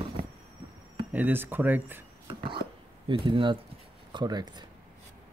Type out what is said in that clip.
It is correct. You did not correct.